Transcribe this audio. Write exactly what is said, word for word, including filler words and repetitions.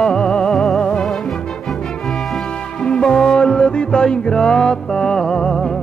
Maldita ingrata.